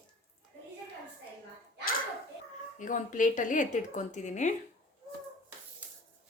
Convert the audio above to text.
ಈಗ ಒಂದು ಪ್ಲೇಟಲ್ಲಿ ಎತ್ತಿಟ್ಕೊತಿದ್ದೀನಿ.